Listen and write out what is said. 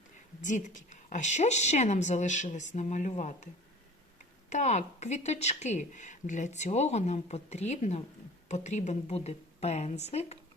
Дітки, а що ще нам залишилось намалювати? Так, квіточки. Для цього нам потрібен буде пензлик.